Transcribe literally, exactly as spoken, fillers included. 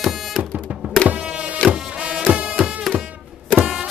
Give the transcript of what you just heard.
(no speech)